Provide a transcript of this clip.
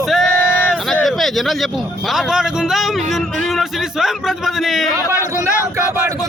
అన్న చెప్పే జనరల్ చెప్పు. కాపాడుకుందాం యూనివర్సిటీ స్వయం ప్రతిపత్తిని. కాపాడుకుందాం, కాపాడుకుందాం.